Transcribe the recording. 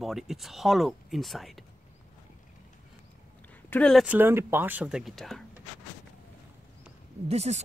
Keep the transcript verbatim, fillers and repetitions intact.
Body, it's hollow inside. Today let's learn the parts of the guitar. This is